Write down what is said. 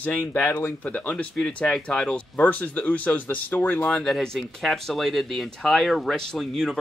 Zayn battling for the Undisputed Tag Titles versus the Usos, the storyline that has encapsulated the entire wrestling universe.